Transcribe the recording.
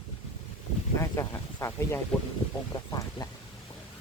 น่าจะสาธยายบนองค์ปราสาทแหละ